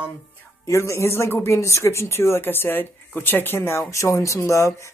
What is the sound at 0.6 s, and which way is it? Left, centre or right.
Speech, left.